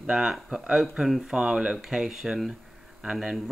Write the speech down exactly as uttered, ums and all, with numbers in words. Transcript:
that, put open file location, and then